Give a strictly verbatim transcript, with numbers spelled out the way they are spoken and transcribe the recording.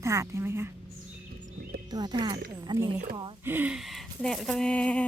ธาตุเห็นไหมคะ ตัวธาตุอันนี้ขอ และแล้ว